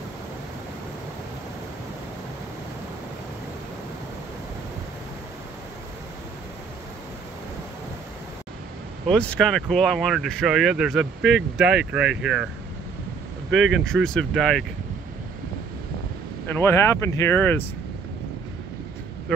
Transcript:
Well, this is kind of cool. I wanted to show you. There's a big dike right here, a big intrusive dike. And what happened here is there